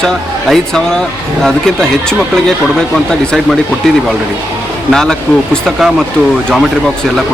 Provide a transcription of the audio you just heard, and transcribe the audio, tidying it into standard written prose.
5,000 ಅದಕ್ಕಿಂತ ಹೆಚ್ಚು ಮಕ್ಕಳಿಗೆ ಕೊಡಬೇಕು ಅಂತ ಡಿಸೈಡ್ ಮಾಡಿ ಕೊಟ್ಟಿದ್ದೀವಿ ಆಲ್ರೆಡಿ. ನಾಲ್ಕು ಪುಸ್ತಕ ಮತ್ತು ಜಾಮೆಟ್ರಿ ಬಾಕ್ಸ್ ಎಲ್ಲ.